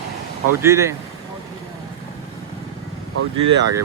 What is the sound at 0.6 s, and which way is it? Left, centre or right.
Speech, centre.